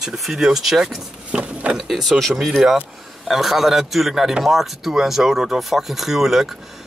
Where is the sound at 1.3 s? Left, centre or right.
Right.